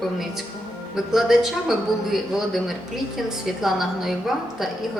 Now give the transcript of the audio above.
Кропивницького. Викладачами були Володимир Плітін, Світлана Гноєва та Ігор.